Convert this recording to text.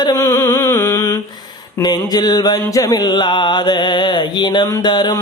தரும் நெஞ்சில் வஞ்சமில்லாத இனம் தரும்.